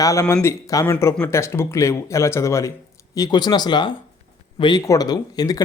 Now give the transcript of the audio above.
చాలామంది కామెంట్ రూపంలో text book లేవు, ఎలా చదవాలి? ఈ క్వశ్చన్ అసలు వేయకూడదు. ఎందుకంటే